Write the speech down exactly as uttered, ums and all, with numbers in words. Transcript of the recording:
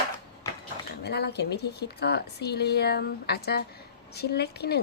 เวลาเราเขียนวิธีคิดก็สี่เหลี่ยมอาจจะชิ้นเล็กที่หนึ่ง